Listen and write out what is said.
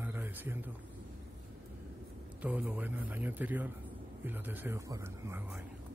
Agradeciendo todo lo bueno del año anterior y los deseos para el nuevo año.